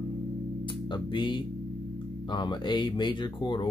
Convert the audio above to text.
A B, an A major chord.